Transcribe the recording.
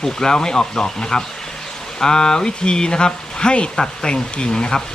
ปลูกแล้วไม่ออกดอกนะครับ วิธีนะครับให้ตัดแต่งกิ่งนะครับ